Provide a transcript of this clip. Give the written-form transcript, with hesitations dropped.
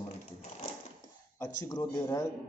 अच्छी ग्रोथ दे रहा है।